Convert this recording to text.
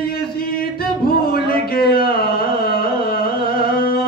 Yazid भूल गया।